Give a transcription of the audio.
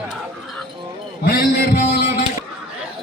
బయలుదేరి రావాలా.